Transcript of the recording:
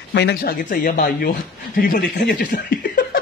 May nagsagit sa iya bayot. Ibalikan niya siya.